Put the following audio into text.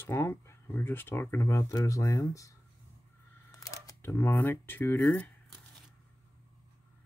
Swamp. We were just talking about those lands. Demonic Tutor.